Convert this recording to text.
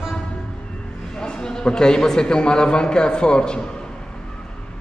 Porque aí você tem uma alavanca forte.